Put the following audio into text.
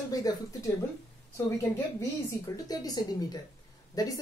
By the fifth table, so we can get B is equal to 30 centimeter. That is the